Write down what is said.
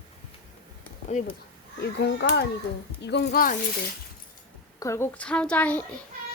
어디 보자. 이건가 아니고 이건가 아니고 결국 찾아.